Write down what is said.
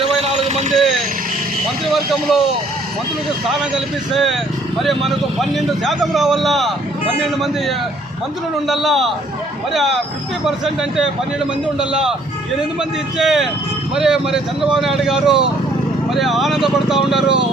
24 మంది మంత్రివర్గంలో మంత్రులకు స్థానం కల్పిస్తే మరి మనకు 12% రావాలా, 12 మంది మంత్రులు ఉండాలా. మరి 50% అంటే 12 మంది ఉండాలా. 8 మంది ఇచ్చే మరి చంద్రబాబు నాయుడు గారు మరి ఆనందపడతా ఉన్నారు.